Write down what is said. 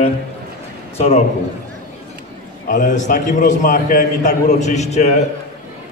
Co roku. Ale z takim rozmachem i tak uroczyście.